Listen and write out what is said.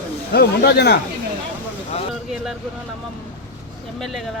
ಮುನ್ರಾಜಣ್ಣ. ಅವ್ರಿಗೆ ಎಲ್ಲರಿಗೂ ನಮ್ಮ MLAಗಳ.